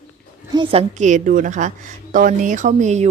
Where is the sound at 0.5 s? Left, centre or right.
Right.